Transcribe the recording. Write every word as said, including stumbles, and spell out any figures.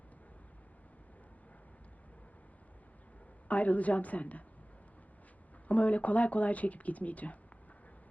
Ayrılacağım senden. Ama öyle kolay kolay çekip gitmeyeceğim.